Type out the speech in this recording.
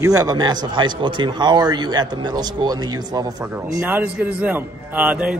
You have a massive high school team. How are you at the middle school and the youth level for girls? Not as good as them. They